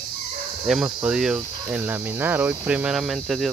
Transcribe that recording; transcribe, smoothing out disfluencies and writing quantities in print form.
Hemos podido enlaminar. Hoy primeramente Dios.